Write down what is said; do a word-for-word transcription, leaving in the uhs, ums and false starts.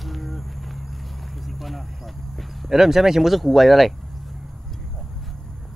不习惯了。哎，那下面全部是湖来的嘞。